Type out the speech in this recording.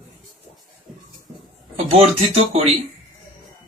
বর্ধিত করি।